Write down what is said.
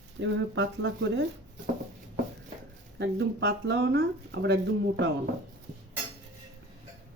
এভাবে পাতলা করে, একদম পাতলাও না আবার একদম মোটাও না।